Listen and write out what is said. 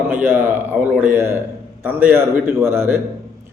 ஐயா அவளுடைய தந்தையார் வீட்டுக்கு வராரு.